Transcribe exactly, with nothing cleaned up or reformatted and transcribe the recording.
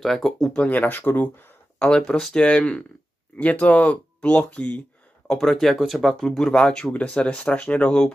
To jako úplně na škodu, ale prostě je to plochý oproti jako třeba Klubu rváčů, kde se jde strašně do hloubky.